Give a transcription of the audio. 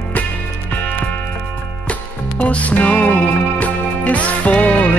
Oh, snow is falling.